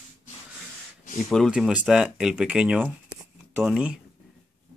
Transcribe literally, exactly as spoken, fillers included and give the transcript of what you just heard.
Y por último está el pequeño Tony.